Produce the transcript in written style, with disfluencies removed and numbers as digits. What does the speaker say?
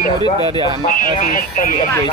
Murid dari anak siswi.